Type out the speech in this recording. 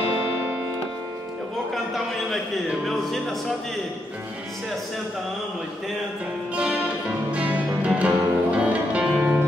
Eu vou cantar um hino aqui. Meus hinos é só de 60 anos, 80.